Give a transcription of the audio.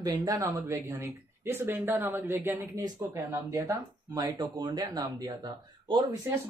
Benda नामक वैज्ञानिक। इस बेंडा नामक वैज्ञानिक ने इसको क्या नाम दिया था? माइटोकॉन्ड्रिया नाम दिया था। और विशेष